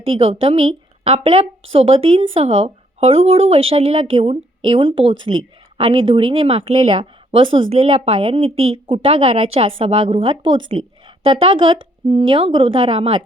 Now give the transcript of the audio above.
ती गौतमी आपल्या सोबतींसह हळूहळू वैशालीला घेऊन येऊन पोहोचली आणि धुळीने माखलेल्या व सुजलेल्या पायांनी ती कुटागाराच्या सभागृहात पोहोचली. तथागत न्यग्रोधारामात.